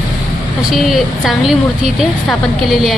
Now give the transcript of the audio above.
अशी चांगली मूर्ती इथे स्थापन केलेली आहे.